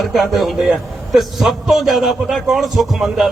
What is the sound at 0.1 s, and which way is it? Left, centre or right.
A man's voice, centre.